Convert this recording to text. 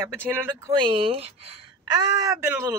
Cappuccino the Queen. I've been a little